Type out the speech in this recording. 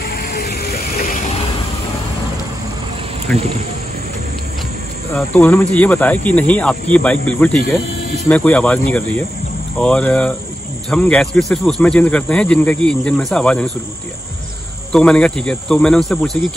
तो उन्होंने मुझे ये बताया कि नहीं, आपकी ये बाइक बिल्कुल ठीक है, इसमें कोई आवाज़ नहीं कर रही है और हम गैसकेट सिर्फ उसमें चेंज करते हैं जिनका कि इंजन में से आवाज़ आनी शुरू होती है। तो मैंने कहा ठीक है। तो मैंने उनसे पूछा कि